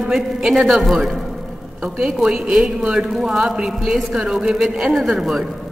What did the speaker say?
With another word. Okay, कोई एक word को आप रिप्लेस करोगे with another word.